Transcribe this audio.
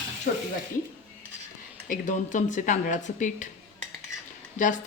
छोटी वाटी, 1-2 चमचे तांदळाचं पीठ. जास्त.